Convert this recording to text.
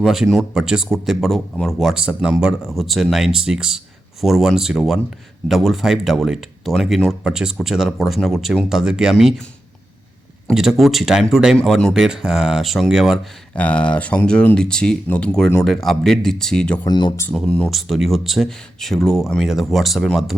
তোমরা সেই note purchase করতে পারো। আমার হোয়াটসঅ্যাপ নাম্বার হচ্ছে 9641015588। তো অনেকেই নোট পারচেস করছে, তারা পড়াশোনা করছে এবং তাদেরকে আমি যেটা করছি, time to time আবার নোটের সঙ্গে আবার সংযোজন দিচ্ছি, নতুন করে নোটের আপডেট দিচ্ছি। যখন নতুন নোটস তৈরি হচ্ছে, সেগুলো আমি তাদের হোয়াটসঅ্যাপের মাধ্যমে।